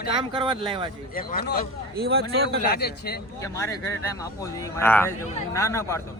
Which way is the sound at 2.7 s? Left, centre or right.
Left.